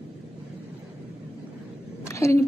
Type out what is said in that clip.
혜린이.